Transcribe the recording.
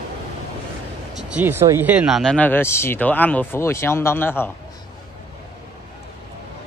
据说越南的那个洗头按摩服务相当的好。